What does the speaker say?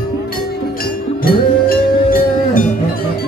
(no speech)